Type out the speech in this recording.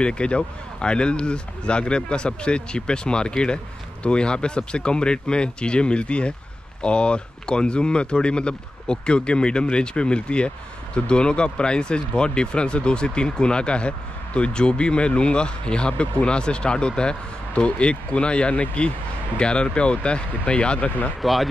लेके जाओ। Idol Zagreb का सबसे चीपेस्ट मार्केट है, तो यहाँ पे सबसे कम रेट में चीज़ें मिलती है और कॉन्ज्यूम में थोड़ी मतलब okay okay medium range पे मिलती है। तो दोनों का प्राइस बहुत डिफरेंस है, 2 से 3 गुना का है। तो जो भी मैं लूँगा यहाँ पे कुना से स्टार्ट होता है, तो एक कुना यानी कि 11 रुपया होता है, इतना याद रखना। तो आज।